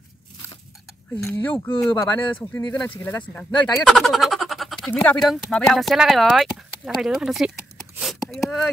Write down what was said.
आयौ गोबाबानो संख्रिनि गोनांथि गैला जासिगोनदां। नै दायो संख्रि पिकनिक जाफैदों माबायाव। फान्थावस्रिया लागायबाय, लागायदो फान्थावस्रि। आयै।